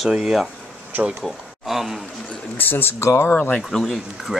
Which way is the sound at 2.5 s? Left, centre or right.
Left.